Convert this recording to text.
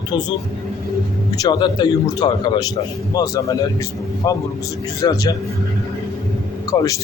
Tozu, 3 adet de yumurta arkadaşlar. Malzemelerimiz bu. Hamurumuzu güzelce karıştırıyoruz.